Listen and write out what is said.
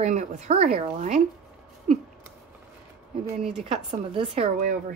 Frame it with her hairline. Maybe I need to cut some of this hair away over